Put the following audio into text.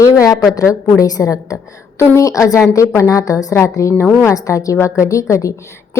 वेळापत्रक पुढे सरकतं. तुम्ही अजाणतेपणातच रात्री 9 वाजता किंवा कधी कधी.